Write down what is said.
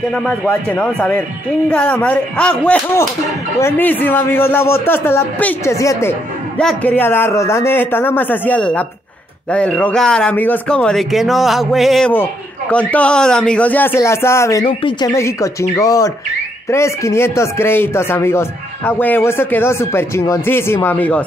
Que nada más guachen, vamos a ver. ¡Chingada madre! ¡Ah, huevo! Buenísimo, amigos, la botó hasta la pinche 7. Ya quería darlos, la neta, nada más hacía la del rogar, amigos. Como de que no, a huevo. Con todo, amigos, ya se la saben. Un pinche México chingón. 3500 créditos, amigos. A huevo, eso quedó súper chingoncísimo, amigos.